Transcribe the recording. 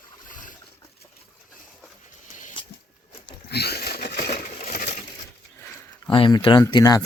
आहे मित्रांनो तीनाथ.